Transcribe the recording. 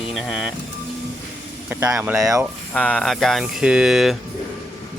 นี้นะฮะ กระจายออกมาแล้วอาการคือ